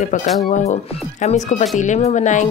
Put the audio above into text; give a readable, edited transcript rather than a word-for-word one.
पका हुआ हो। हम इसको पतीले में बनाएंगे।